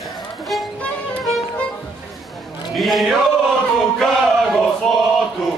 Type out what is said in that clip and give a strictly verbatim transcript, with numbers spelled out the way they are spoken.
И от тука Господ.